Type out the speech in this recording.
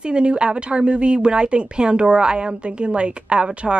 Seen the new Avatar movie. When I think Pandora, I am thinking like Avatar.